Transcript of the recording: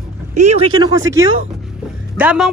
Ih, o Rick não conseguiu? Dá a mão.